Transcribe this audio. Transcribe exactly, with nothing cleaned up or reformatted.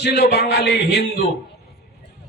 ছিল বাঙালি হিন্দু।